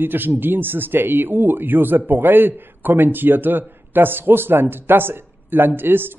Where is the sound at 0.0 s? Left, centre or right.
Right.